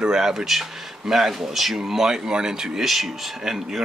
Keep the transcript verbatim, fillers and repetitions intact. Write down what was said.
Average mag was, you might run into issues, and you're